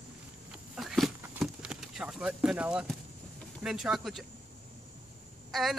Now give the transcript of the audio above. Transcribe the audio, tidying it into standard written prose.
Okay. Chocolate, vanilla, mint chocolate, and